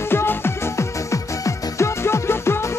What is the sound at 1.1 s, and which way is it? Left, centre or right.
Music, left.